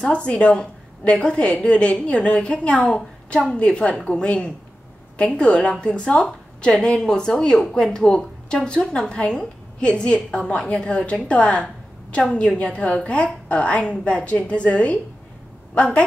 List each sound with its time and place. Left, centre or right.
0.0 s a woman's voice: left